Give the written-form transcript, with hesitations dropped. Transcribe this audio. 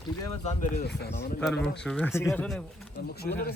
তার মুখ শুকিয়ে।